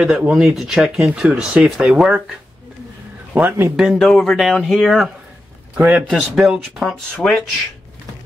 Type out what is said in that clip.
That we'll need to check into to see if they work. Let me bend over down here, grab this bilge pump switch.